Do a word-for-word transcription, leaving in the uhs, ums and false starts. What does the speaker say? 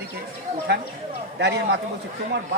দিকে উঠান, দাঁড়িয়ে মাকে বলছি তোমার।